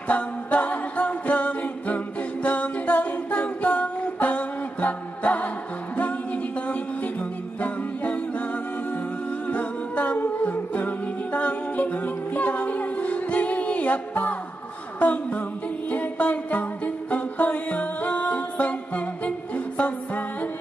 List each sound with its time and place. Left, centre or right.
0.1 s a capella: left
5.9 s music: left
9.5 s music: left